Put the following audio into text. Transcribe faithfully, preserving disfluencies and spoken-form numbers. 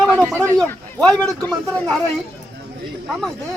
கணவனும் மனைவியும் ஓய்வெடுக்கும் அந்தரங்க அறை. ஆமா, இது.